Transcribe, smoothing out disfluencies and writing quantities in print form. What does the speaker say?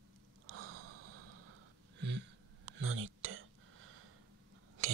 ん？何って。